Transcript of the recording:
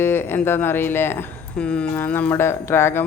എന്താണെന്നറിയില്ലേ, നമ്മുടെ ഡ്രാഗൺ.